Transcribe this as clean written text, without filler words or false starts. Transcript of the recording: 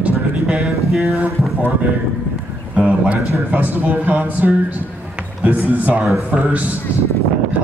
Eternity Band here performing the Lantern Festival concert. This is our first full